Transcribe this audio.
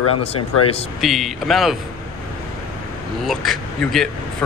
Around the same price. The amount of look you get for